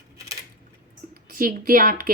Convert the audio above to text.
চিক দিয়ে আটকে।